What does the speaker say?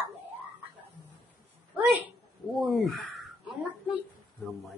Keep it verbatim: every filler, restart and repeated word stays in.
Wih, Wih, enak nih. Namanya.